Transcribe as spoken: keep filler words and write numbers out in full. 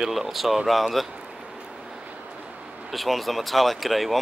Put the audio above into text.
Get a little tour round it. This one's the metallic grey one.